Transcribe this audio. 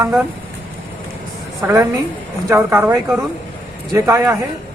सांगन, सगळ्यांनी त्यांच्यावर कारवाई करून जे काय आहे.